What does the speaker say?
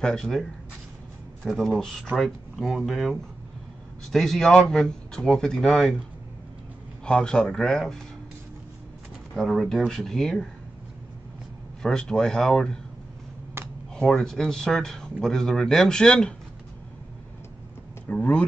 Patch there. Got the little stripe going down. Stacey Augmon to 159. Hawks autograph. Got a redemption here. First, Dwight Howard. Hornets insert. What is the redemption? Rudy.